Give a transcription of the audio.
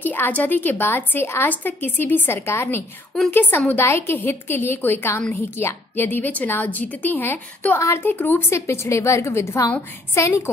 कि आजादी के बाद से आज तक किसी भी सरकार ने उनके समुदाय के हित के लिए कोई काम नहीं किया। यदि वे चुनाव जीतती हैं तो आर्थिक रूप से पिछड़े वर्ग, विधवाओं, सैनिकों।